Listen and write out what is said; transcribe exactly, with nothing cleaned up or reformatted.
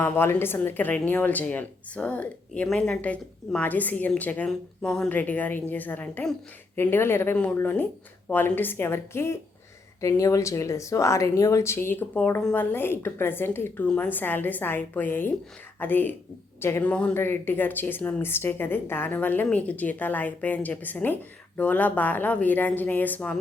Volunteers అందరికీ renewal చేయాలి. So ఏమైందంటే మాజీ సీఎం జగన్ మోహన్ రెడ్డి గారు ఏం చేశారంటే రెండు వేల ఇరవై మూడులోని వాలంటీర్స్కి ఎవరికి రెన్యూవల్ చేయలేదు. సో ఆ రెన్యూవల్ చేయకపోవడం వల్లే ఇప్పుడు ప్రజెంట్ ఈ two months salaries ఆగిపోయాయి. అది జగన్మోహన్ రెడ్డి గారు చేసిన మిస్టేక్ అది. దానివల్లే మీకు జీతాలు ఆగిపోయాయని చెప్పేసి అని డోలా బాల వీరాంజనేయ స్వామి.